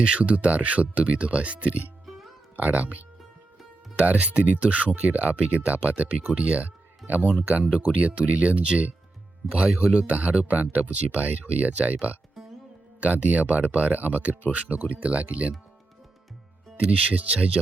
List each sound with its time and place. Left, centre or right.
0.0 s speech: right
2.0 s music: centre
2.6 s speech: right
4.0 s speech: right
9.5 s speech: right
10.2 s speech: right
13.0 s speech: right
16.8 s speech: right